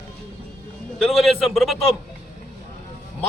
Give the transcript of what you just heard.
తెలుగుదేశం ప్రభుత్వం.